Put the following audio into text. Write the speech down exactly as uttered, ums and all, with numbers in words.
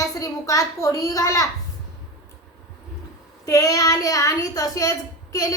श्रीमुखात पोळी घाला. ते आले आणि तसेच केले.